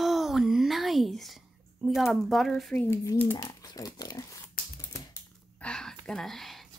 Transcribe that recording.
Oh, nice. We got a Butterfree VMAX right there. Gonna.